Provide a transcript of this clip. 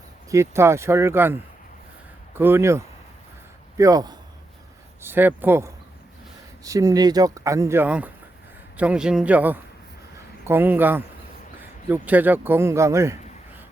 기타 혈관, 근육, 뼈, 세포, 심리적 안정, 정신적 건강, 육체적 건강을.